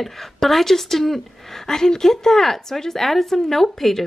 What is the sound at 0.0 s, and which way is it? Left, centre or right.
A woman's voice, centre.